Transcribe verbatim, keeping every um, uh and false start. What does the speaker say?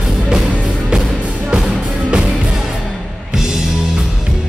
Place to stop and